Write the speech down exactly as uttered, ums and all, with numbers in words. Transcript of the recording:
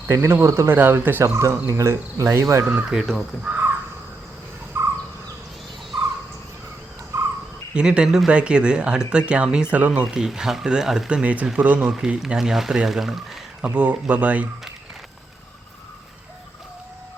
ടെൻറ്റിന് പുറത്തുള്ള രാവിലത്തെ ശബ്ദം നിങ്ങൾ ലൈവായിട്ടൊന്ന് കേട്ട് നോക്ക്. ഇനി ടെൻറ്റും പാക്ക് ചെയ്ത് അടുത്ത ക്യാമ്പിംഗ് സ്ഥലവും നോക്കി, അത് അടുത്ത മേച്ചിൽപ്പുറവും നോക്കി ഞാൻ യാത്രയാകാണ്. അപ്പോൾ ബബായ്.